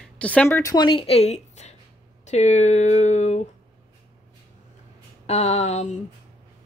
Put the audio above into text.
December 28th to